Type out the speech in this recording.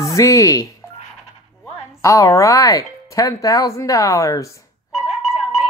Z. All right, $10,000. Well, that's on me.